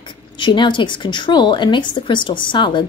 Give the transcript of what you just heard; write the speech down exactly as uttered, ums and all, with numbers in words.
She now takes control and makes the crystal solid.